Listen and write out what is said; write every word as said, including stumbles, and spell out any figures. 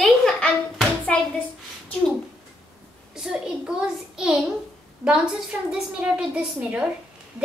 And inside this tube. So it goes in, bounces from this mirror to this mirror.